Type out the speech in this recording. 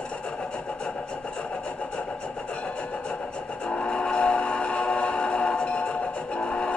(no speech)